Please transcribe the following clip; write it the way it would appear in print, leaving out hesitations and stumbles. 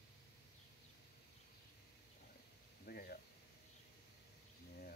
I think I got, yeah.